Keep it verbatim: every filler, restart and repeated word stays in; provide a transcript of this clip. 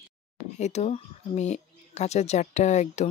এই তো আমি কাঁচের জারটা একদম।